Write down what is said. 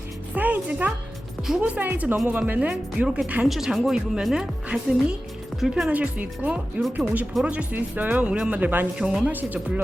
사이즈가 99 사이즈 넘어가면은 이렇게 단추 잠궈 입으면은 가슴이 불편하실 수 있고 이렇게 옷이 벌어질 수 있어요. 우리 엄마들 많이 경험하시죠?